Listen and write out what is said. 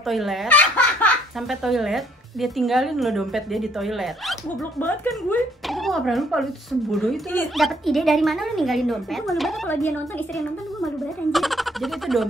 Toilet, sampai toilet dia tinggalin lo dompet dia di toilet. Goblok banget kan gue. Itu gue gak pernah lupa lo, itu sebodoh itu. Dapat ide dari mana lu ninggalin dompet? Gue malu banget kalau dia nonton, istri yang nonton, gue malu banget anjir. Jadi itu dompet.